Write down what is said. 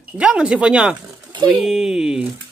Jangan Sefanya. Wih.